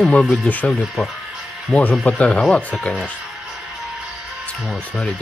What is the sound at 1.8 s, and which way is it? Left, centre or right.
Speech, left.